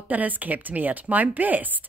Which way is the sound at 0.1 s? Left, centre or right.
Right.